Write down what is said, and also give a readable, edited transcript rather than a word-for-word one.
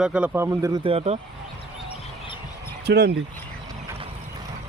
రకాల పాములు తిరుగుతాయట చూడండి.